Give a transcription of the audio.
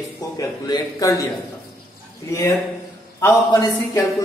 इसको कैलकुलेट कर लिया था। क्लियर। अब अपन इसी कैलकुलेट।